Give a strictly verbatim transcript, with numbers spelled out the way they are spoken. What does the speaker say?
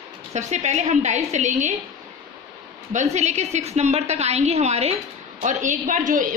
सबसे पहले हम डाइस चलेंगे, वन से लेके सिक्स नंबर तक आएंगे हमारे, और एक बार जो।